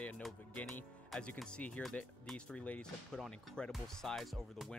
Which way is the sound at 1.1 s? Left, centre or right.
Centre.